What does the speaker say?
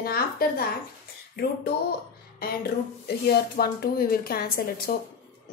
And after that, root 2 and root here 1 2 we will cancel it. So